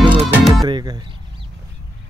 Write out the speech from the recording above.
देखो इधर ये ट्रैक है।